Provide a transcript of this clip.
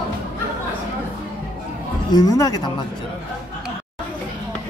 은은하게 단맛 있잖아.